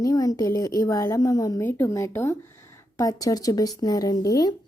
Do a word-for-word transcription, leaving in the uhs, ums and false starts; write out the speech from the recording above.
వంటలు. ఇవాళ మా మమ్మీ టొమాటో పచ్చడి చూపిస్తున్నారండి.